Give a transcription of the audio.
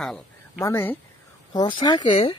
মানে সঁচাকে।